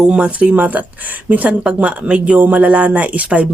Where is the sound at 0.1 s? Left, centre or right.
Right.